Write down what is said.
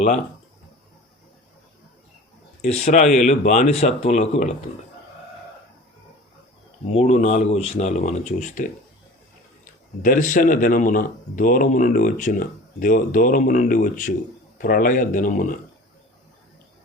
ఇశ్రాయేలు బానిసత్వంలోకి వెళుతుంది. 3, 4 వచనాలు మనం చూస్తే, దర్శన దినమున దూరము నుండి వచ్చు ప్రళయ దినమున.